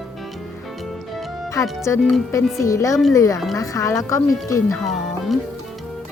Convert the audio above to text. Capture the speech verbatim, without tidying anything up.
ผัดจนเป็นสีเริ่มเหลืองนะคะ แล้วก็มีกลิ่นหอม